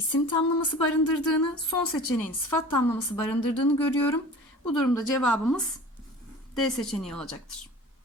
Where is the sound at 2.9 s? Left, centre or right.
Centre.